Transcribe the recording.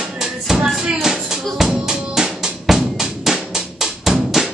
It's my thing in school.